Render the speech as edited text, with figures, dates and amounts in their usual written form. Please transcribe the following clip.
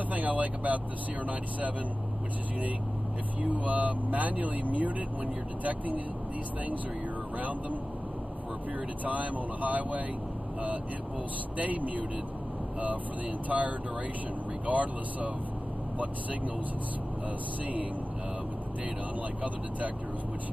Another thing I like about the CR97, which is unique, if you manually mute it when you're detecting these things or you're around them for a period of time on a highway, it will stay muted for the entire duration, regardless of what signals it's seeing with the data, unlike other detectors which